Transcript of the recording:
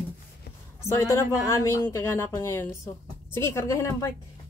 So, ito na po ang aming kaganapan ngayon. So, sige, kargahin ang bike.